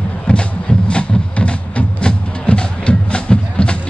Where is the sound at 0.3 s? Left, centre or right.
Left.